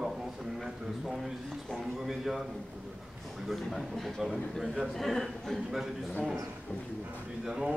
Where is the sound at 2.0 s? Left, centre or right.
Centre.